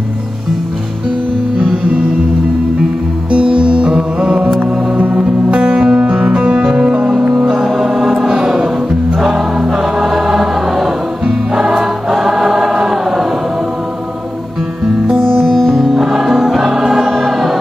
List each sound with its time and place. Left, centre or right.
3.3 s music: right
8.3 s choir: centre
11.2 s music: centre
12.7 s choir: centre
15.0 s music: centre
15.5 s music: centre